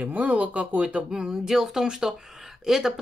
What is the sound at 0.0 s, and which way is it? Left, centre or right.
Speech, right.